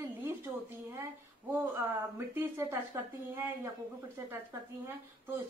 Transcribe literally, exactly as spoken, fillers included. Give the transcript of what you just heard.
Leaf जो होती है वो आ, मिट्टी से टच करती हैं या कोकोपीट से टच करती हैं तो।